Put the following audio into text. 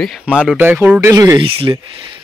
মা দেউতাই সৰুতে লৈ আহিছিলে।